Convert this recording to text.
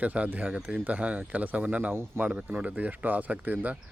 ಸಾಧ್ಯ ಆಗುತ್ತೆ. ಇಂತಹ ಕೆಲಸವನ್ನು ನಾವು ಮಾಡಬೇಕು. ನೋಡಿ, ಎಷ್ಟು ಆಸಕ್ತಿಯಿಂದ.